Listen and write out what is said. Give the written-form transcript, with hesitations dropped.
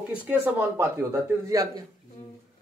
किसके समानुपाती होता है? त्रिज्या के।